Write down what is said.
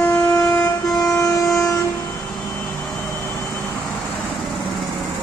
(no speech)